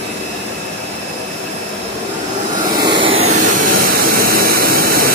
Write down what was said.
(no speech)